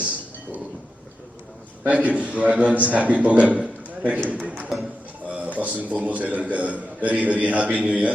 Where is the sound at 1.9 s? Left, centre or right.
Right.